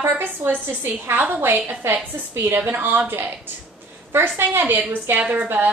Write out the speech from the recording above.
Purpose was to see how the weight affects the speed of an object. First thing I did was gather above.